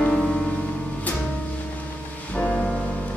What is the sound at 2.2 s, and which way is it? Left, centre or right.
Music, left.